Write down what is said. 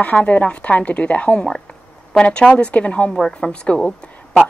Have enough time to do their homework. When a child is given homework from school, but